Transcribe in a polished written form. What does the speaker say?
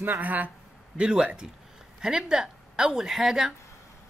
نسمعها دلوقتي. هنبدأ أول حاجة.